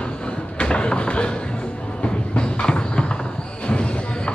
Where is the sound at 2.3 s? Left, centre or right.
Left.